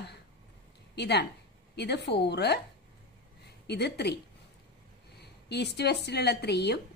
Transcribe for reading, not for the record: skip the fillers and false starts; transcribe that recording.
ഇതാണ്. ഇത് 4, ഇത് 3. ഈസ്റ്റ് വെസ്റ്റിലുള്ള 3യും.